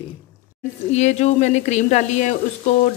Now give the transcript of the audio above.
ये जो मैंने क्रीम डाली है उसको।